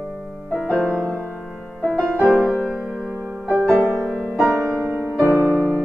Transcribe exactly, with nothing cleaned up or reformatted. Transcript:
(no speech)